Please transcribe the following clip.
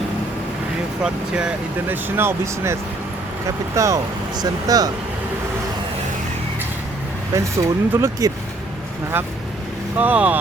New Frontier International Business Capital Center เป็นศูนย์ธุรกิจนะครับ ก็